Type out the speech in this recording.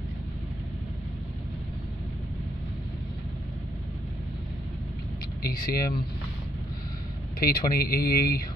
ECM P20EE.